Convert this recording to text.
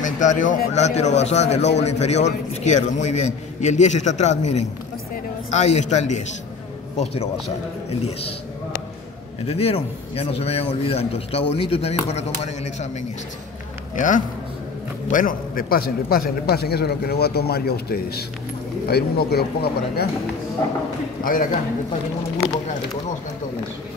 Segmentario laterobasal del lóbulo inferior izquierdo, muy bien. Y el 10 está atrás, miren. Ahí está el 10. Posterobasal, el 10. ¿Entendieron? Ya no se me vayan a olvidar. Entonces está bonito también para tomar en el examen este. ¿Ya? Bueno, repasen, repasen, repasen. Eso es lo que les voy a tomar yo a ustedes. A ver, uno que lo ponga para acá. A ver acá, repasen un grupo acá, reconozcan todo eso.